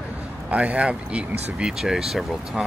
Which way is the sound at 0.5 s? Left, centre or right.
Centre.